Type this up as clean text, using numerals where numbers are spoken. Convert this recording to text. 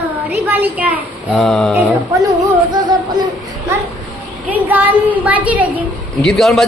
હરીફાની કહેવાય. હા. એ સરપંચ, હું હતો સરપંચ, મારે ગીત ગાવાનું બાકી રહી ગયું. ગીત ગાવાનું.